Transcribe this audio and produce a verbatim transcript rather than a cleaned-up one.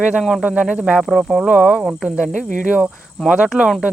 విధంగా ఉంటుంది అనేది మ్యాప్ రూపంలో ఉంటుందండి. వీడియో మొదట్లో ఉంటుంది.